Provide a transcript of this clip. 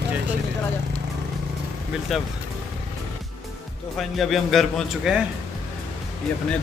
जय श्री राम। मिलता है। तो फाइनली अभी हम घर पहुंच चुके हैं। ये अपने।